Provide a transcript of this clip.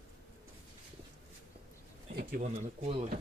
Які вони накоїли.